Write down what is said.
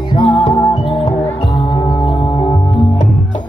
Syariat.